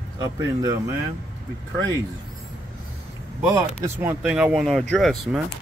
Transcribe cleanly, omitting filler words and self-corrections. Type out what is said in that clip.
Up in there, man. Be crazy. But this one thing I want to address, man.